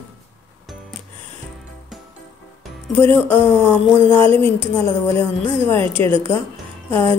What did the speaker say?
ഇപ്പോൾ ഒരു 3-4 മിനിറ്റ് നല്ലതുപോലെ ഒന്ന് ഇത് വഴറ്റിയെടുക്കുക.